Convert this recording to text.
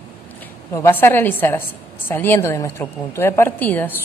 Lo vas a realizar así, saliendo de nuestro punto de partida.